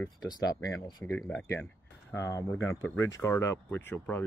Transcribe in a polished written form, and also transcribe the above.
To stop animals from getting back in. We're going to put Ridgeguard up, which you'll probably